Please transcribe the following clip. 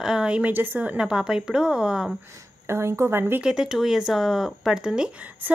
Images. నా పాప ఇప్పుడు ఇంకో 1 వీక్ అయితే 2 ఇయర్స్ పడుతుంది. సో.